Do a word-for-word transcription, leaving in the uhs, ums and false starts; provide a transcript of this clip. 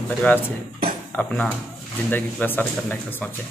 परिवार से अपना ज़िंदगी बसर करने का सोचे।